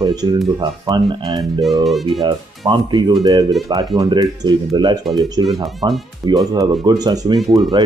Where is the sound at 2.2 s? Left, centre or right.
Centre.